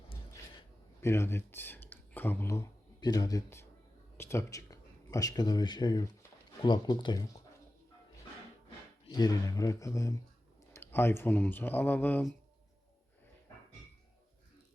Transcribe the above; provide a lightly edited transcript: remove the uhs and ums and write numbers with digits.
Bir adet kablo, bir adet kitapçık. Başka da bir şey yok. Kulaklık da yok. Yerine bırakalım. iPhone'umuzu alalım.